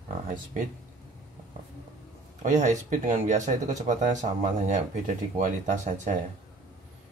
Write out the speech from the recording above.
Nah, high speed. Oh ya, high speed dengan biasa itu kecepatannya sama, hanya beda di kualitas saja ya.